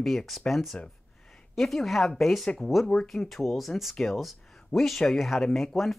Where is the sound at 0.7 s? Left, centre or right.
Centre.